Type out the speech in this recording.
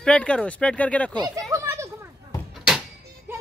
Spread करो, spread करके रखो। घुमा दो, घुमा।